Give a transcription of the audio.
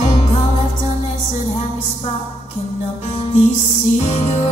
Call left unanswered had me sparking up these cigarettes.